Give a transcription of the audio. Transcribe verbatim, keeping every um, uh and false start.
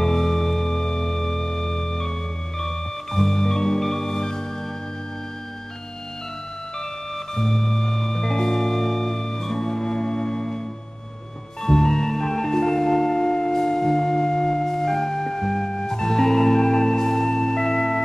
(no speech)